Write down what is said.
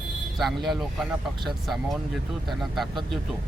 चांगल्या लोकांना पक्षात सामावून घेतो, त्यांना ताकद देतो.